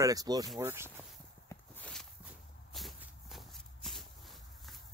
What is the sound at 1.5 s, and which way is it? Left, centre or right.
Walk, centre.